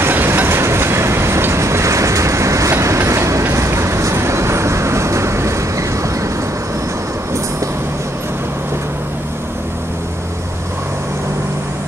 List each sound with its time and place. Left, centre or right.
0.0 s train: right